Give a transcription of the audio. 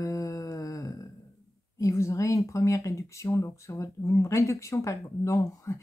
Et vous aurez une première réduction, donc sur votre, une réduction, pardon,